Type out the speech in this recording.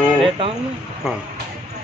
रहता हूँ। हाँ।